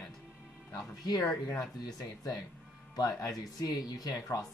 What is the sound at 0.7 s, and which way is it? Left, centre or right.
Speech, left.